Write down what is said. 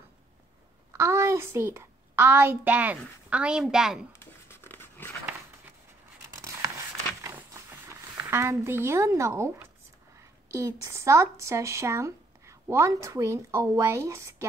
I said, I Dan. I am Dan. And you know, it's such a shame. One twin always